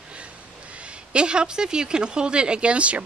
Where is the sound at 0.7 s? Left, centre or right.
Right.